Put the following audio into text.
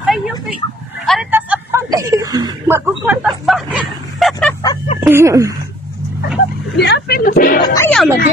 Ayaw kay aritas at pantay. Magugmantas ba? Ni apil na sila. Ayaw lagi.